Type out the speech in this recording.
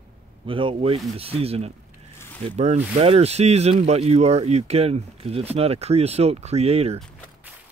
without waiting to season it. It burns better seasoned, but you can, because it's not a creosote creator.